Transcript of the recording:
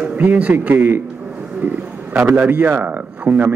Fíjense que hablaría fundamentalmente.